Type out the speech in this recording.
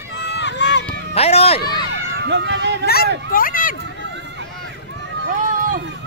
Hay rồi. Lên, cố lên.